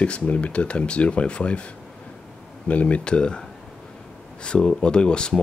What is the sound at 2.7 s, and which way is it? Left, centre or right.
Speech, left.